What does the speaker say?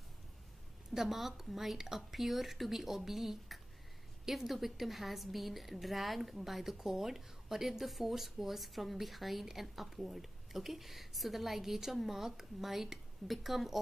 The mark might appear to be oblique if the victim has been dragged by the cord or if the force was from behind and upward. Okay, so the ligature mark might become